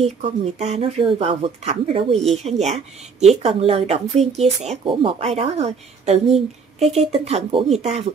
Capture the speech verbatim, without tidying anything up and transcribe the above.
Con người ta nó rơi vào vực thẳm rồi đó quý vị khán giả. Chỉ cần lời động viên chia sẻ của một ai đó thôi, tự nhiên cái cái tinh thần của người ta vực.